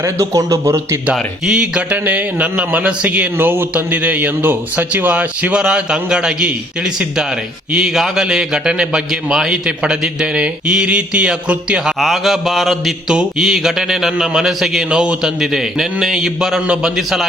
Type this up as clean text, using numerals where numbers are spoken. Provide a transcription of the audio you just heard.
ಕರೆದುಕೊಂಡು ಬರುತ್ತಿದ್ದಾರೆ. ಈ ಘಟನೆ ನನ್ನ ಮನಸ್ಸಿಗೆ ನೋವು ತಂದಿದೆ ಎಂದು ಸಚಿವ ಶಿವರಾಜ್ ತಂಗಡಗಿ ತಿಳಿಸಿದ್ದಾರೆ. ಈಗಾಗಲೇ ಘಟನೆ ಬಗ್ಗೆ ಮಾಹಿತಿ ಪಡೆದಿದ್ದೇನೆ. ಈ ರೀತಿಯ ಕೃತ್ಯ ಆಗಬಾರದಿತ್ತು. ಈ ಘಟನೆ ನನ್ನ ಮನಸ್ಸಿಗೆ ನೋವು ತಂದಿದೆ. ನಿನ್ನೆ ಇಬ್ಬರನ್ನು ಬಂಧಿಸಲಾಗಿದೆ.